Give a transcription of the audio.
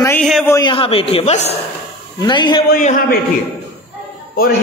नहीं है वो यहां बैठिए, बस नहीं है वो यहां बैठिए। और।